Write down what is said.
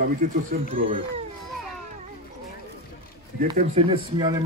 A víte, co jsem provedl? Dětem se nesmí a.